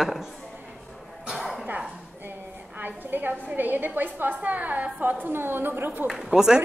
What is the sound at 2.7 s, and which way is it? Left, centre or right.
A woman's voice, right.